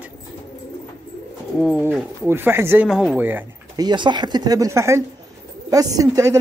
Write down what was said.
والفحل زي ما هو. يعني هي صح بتتعب الفحل، بس انت إذا.